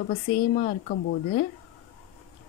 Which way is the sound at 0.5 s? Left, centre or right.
Centre.